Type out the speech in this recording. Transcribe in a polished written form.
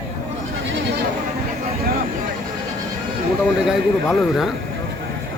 মোটামুটি গাই গরু ভালোই না?